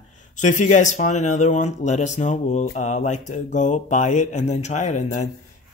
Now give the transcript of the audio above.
So if you guys find another one, let us know. We'll like to go buy it and then try it and then